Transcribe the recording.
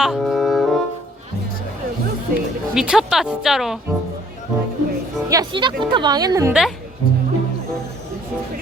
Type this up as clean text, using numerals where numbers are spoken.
미쳤다, 진짜로. 야, 시작부터 망했는데?